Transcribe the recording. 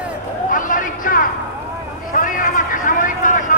আল্লাহর ইচ্ছা, শরীর আমাকে সাময়িকভাবে।